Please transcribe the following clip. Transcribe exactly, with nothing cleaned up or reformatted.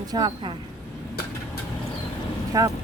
ชอบค่ะ ชอบ